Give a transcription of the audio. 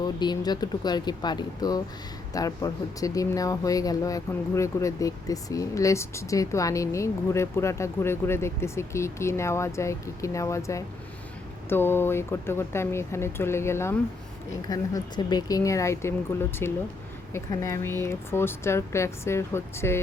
ডিম যতটুকু আর কি পারি। তো তারপর হচ্ছে ডিম নেওয়া হয়ে গেল। এখন ঘুরে ঘুরে দেখতেছি, লিস্ট যেহেতু আনিনি, ঘুরে পুরাটা ঘুরে ঘুরে দেখতেছি কি কি নেওয়া যায়, কি কি নেওয়া যায়। তো এ করতে করতে আমি এখানে চলে গেলাম। এখানে হচ্ছে বেকিংয়ের আইটেমগুলো ছিল। এখানে আমি 4 স্টার ক্র্যাক্সের হচ্ছে।